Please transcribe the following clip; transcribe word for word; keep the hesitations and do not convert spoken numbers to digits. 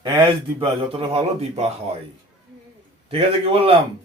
As Dipa, যতটা ভালো দীপা হয়। ঠিক আছে? কি বললাম?